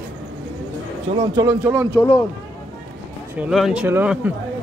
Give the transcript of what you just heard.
চলুন চলুন চলুন চলুন চলুন চলুন।